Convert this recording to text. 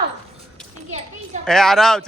A Aarav.